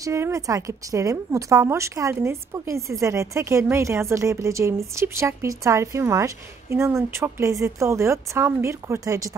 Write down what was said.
İzleyicilerim ve takipçilerim, mutfağıma hoş geldiniz. Bugün sizlere tek elma ile hazırlayabileceğimiz şipşak bir tarifim var. İnanın çok lezzetli oluyor. Tam bir kurtarıcı.